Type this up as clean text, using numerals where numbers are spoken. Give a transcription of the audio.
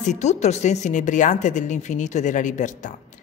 Innanzitutto il senso inebriante dell'infinito e della libertà.